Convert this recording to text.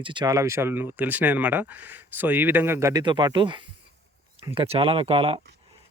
చాలా విషయాలు తెలిసినాయి అనమాట. సో ఈ విధంగా గడ్డితో పాటు ఇంకా చాలా రకాల.